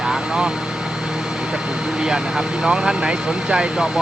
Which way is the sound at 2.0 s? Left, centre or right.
Centre.